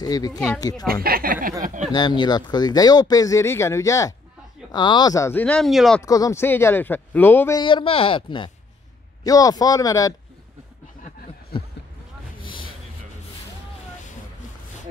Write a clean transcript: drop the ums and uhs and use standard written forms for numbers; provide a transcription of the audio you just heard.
Évikénk itt van. Nem nyilatkozik. De jó pénzért igen, ugye? Azaz, én nem nyilatkozom, szégyellős. Lóvéért mehetne? Jó a farmered.